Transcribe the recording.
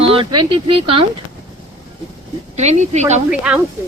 23 count, 23 count. 23 ounces.